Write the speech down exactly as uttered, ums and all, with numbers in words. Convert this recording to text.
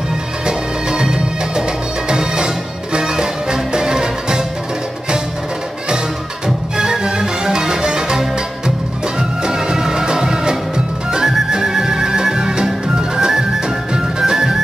(no speech)